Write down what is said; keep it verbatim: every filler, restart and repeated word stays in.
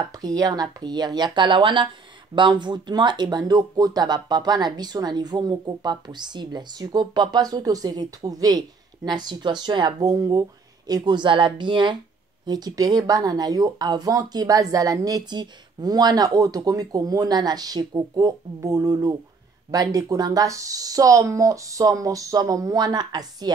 Prière na prière ya kala wana, baenvoûtement ebandi okota bapapa na biso na niveau moko pas possible. Sikoyo papa, soki ose retrouve na situation ya bongo, ekozala bien récupérer bana na yo avant ke bazala neti mwana oyo tokomi komona na Shekoko Bololo. Bandeko na nga, somo, somo, somo, mwana asi.